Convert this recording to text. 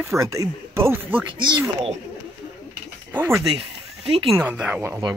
Different. They both look evil. What were they thinking on that one? Although I